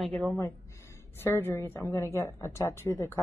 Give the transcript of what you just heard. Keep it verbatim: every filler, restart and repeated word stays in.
I get all my surgeries, I'm gonna get a tattoo that